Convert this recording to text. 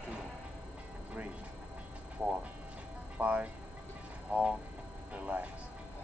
2, 3, 4, 5. Hold, relax.